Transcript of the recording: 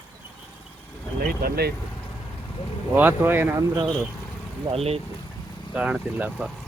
ಅಲ್ಲೈತೆ, ಅಲ್ಲೇ ಐತಿ. ಹೋತ್ವ ಏನೋ ಅಂದ್ರ ಅವರು. ಇಲ್ಲ, ಅಲ್ಲೇ ಐತಿ. ಕಾಣ್ತಿಲ್ಲಪ್ಪ.